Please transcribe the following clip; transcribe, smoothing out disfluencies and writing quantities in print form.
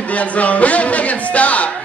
Dance song. We gotta fucking stop.